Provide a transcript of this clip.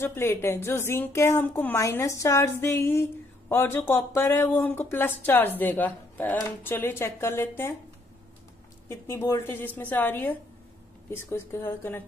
जो प्लेट है, जो जिंक है हमको माइनस चार्ज देगी और जो कॉपर है वो हमको प्लस चार्ज देगा। चलिए चेक कर लेते हैं कितनी वोल्टेज इसमें से आ रही है। इसको इसके साथ कनेक्ट।